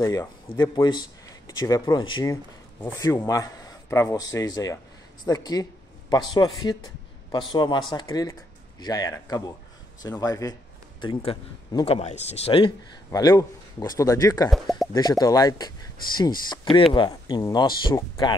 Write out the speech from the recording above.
Aí, ó. E depois que tiver prontinho, vou filmar pra vocês aí, ó. Isso daqui, passou a fita, passou a massa acrílica, já era, acabou. Você não vai ver trinca nunca mais. Isso aí, valeu? Gostou da dica? Deixa teu like, se inscreva em nosso canal.